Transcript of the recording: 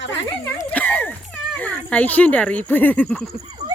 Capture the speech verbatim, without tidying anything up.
ഐഷുവിന്റെ അറിയിപ്പ്.